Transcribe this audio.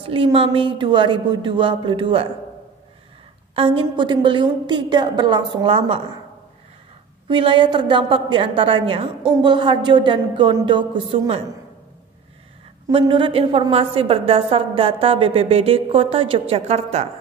5 Mei 2022. Angin puting beliung tidak berlangsung lama. Wilayah terdampak diantaranya Umbulharjo dan Gondokusuman. Menurut informasi berdasar data BPBD Kota Yogyakarta,